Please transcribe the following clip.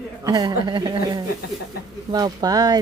เว้าไป